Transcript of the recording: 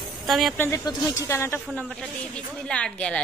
তো আমি আপনাদের প্রথমে ঠিকানাটা, ফোন নাম্বারটা দিয়ে বিসমিল্লাহ আর্ট গ্যালারি।